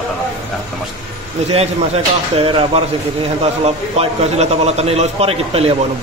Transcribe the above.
Ehdottomasti. Niin siihen ensimmäiseen kahteen erään varsinkin, siihen taisi olla paikkaa sillä tavalla, että niillä olisi parikin peliä voinut.